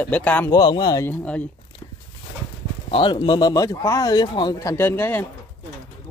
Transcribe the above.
Bể cam của ông á. Ở mở chìa khóa ở thành trên cái em.